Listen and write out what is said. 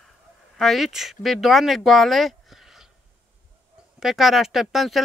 Aici, bidoane goale pe care așteptăm să